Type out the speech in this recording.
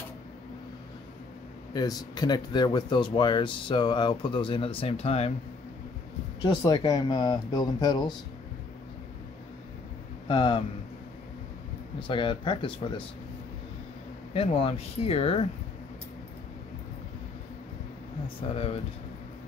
is connected there with those wires, so I'll put those in at the same time, just like I'm building pedals. Looks like I had practice for this. And while I'm here, I thought I would